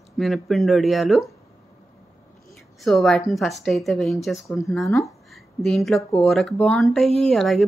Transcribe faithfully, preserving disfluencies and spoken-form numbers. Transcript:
మినప్పిండి వడియాలు. సో వాటిని ఫస్ట్ అయితే వేయించేసుకుంటున్నాను. దీంట్లో కూరకు బాగుంటాయి, అలాగే.